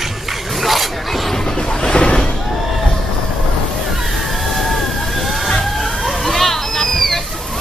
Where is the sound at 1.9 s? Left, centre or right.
Centre.